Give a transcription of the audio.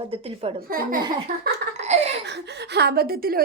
അബദ്ധത്തിൽ പെടും. പിന്നെ അബദ്ധത്തിൽ.